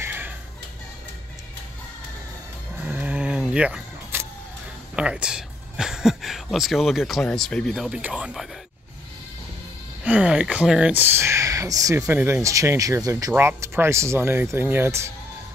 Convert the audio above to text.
And yeah. All right. Let's go look at clearance. Maybe they'll be gone by then. All right, clearance. Let's see if anything's changed here, if they've dropped prices on anything yet.